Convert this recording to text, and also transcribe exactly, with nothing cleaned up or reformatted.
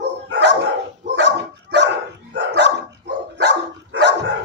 (no speech)